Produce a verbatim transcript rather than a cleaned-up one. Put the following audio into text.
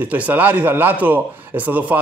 Detto ai salari, tra l'altro, è stato fatto.